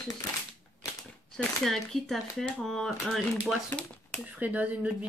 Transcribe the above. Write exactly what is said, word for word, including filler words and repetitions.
C'est ça. Ça, c'est un kit à faire en, en une boisson que je ferai dans une autre vidéo.